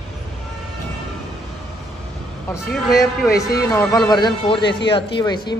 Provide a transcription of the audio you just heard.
और सीट भाई आपकी वैसी ही नॉर्मल वर्जन 4 जैसी आती है वैसी ही।